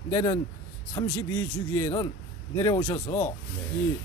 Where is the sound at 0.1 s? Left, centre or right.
Centre.